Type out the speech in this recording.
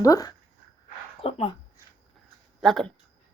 Dur. Korkma. Bakın.